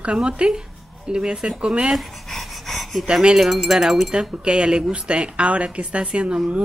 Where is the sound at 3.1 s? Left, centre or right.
Centre.